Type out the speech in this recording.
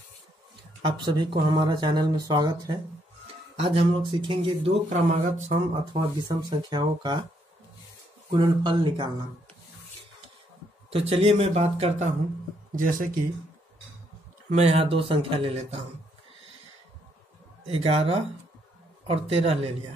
आप सभी को हमारा चैनल में स्वागत है। आज हम लोग सीखेंगे दो क्रमागत सम अथवा विषम संख्याओं का गुणनफल निकालना। तो चलिए मैं बात करता हूँ, जैसे कि मैं यहाँ दो संख्या ले लेता हूँ, 11 और 13 ले लिया।